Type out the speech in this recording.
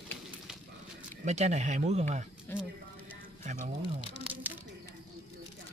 Mấy trái này hai muối không à? Ừ. Hai ba muối không à?